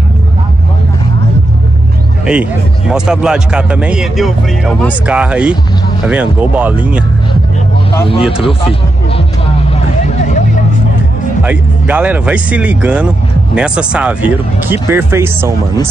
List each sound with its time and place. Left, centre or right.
2.3 s a man's voice: centre
10.0 s vehicle: left
11.4 s a man's voice: centre